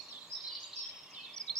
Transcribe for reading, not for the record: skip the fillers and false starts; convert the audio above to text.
(no speech)